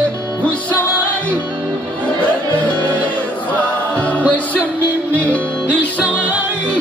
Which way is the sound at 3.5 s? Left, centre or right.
Centre.